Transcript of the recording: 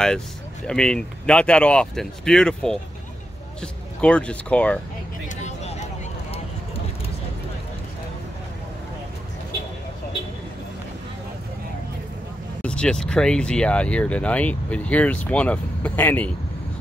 Guys, I mean, not that often. It's beautiful. Just gorgeous car. It's just crazy out here tonight, but here's one of many.